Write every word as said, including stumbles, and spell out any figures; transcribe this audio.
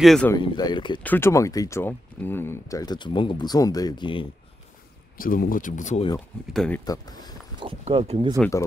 경계선입니다. 이렇게 철조망이 돼 있죠. 음, 자, 일단 좀 뭔가 무서운데 여기. 저도 뭔가 좀 무서워요. 일단 일단 국가 경계선을 따라.